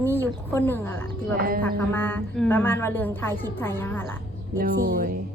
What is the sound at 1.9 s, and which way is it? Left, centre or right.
A woman's voice, centre.